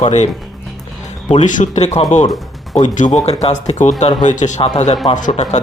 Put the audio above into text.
করে। পুলিশ সূত্রে খবর, ওই যুবকের কাছ থেকে উদ্ধার হয়েছে ৭,৫০০ টাকা।